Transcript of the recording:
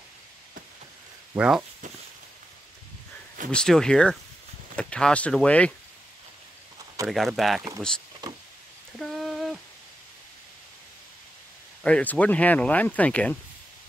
Well, it was still here. I tossed it away, but I got it back. It was, ta-da! All right, it's wooden handle. I'm thinking